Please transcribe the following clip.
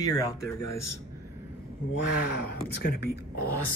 Deer out there, guys. Wow, it's gonna be awesome.